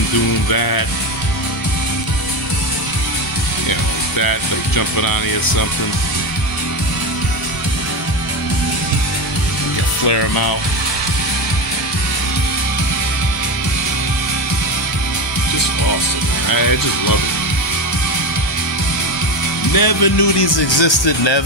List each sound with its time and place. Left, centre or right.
0.5 s speech: left
4.2 s speech: left
10.0 s speech: left
16.4 s speech: left
19.7 s speech: left